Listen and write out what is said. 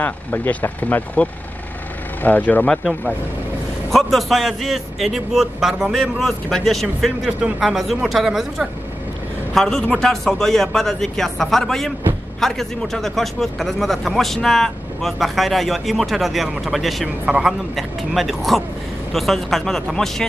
بلدیش در قیمت خوب جورآمد نم. خب دوستای عزیز، اینی بود برنامه امروز که بلدیشم فیلم گرفتم، هم از اون موتر هم از این موتر، هر دو موتر سودایی. بعد از اینکه از سفر باییم، هر کسی موتر در کارش بود قد از ما در تماس شنه، باز بخیر یا این موتر یا دیگر موتر بلدیشم فراهم نم در قیمت خوب. دوستای عزیز، قد از ما در تماس شید.